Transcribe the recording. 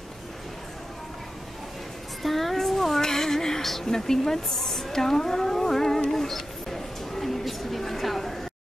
Star Wars. Nothing but Star Wars. I need this to be my tower.